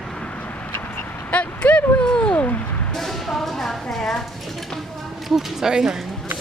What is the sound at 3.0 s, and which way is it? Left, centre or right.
Speech, centre.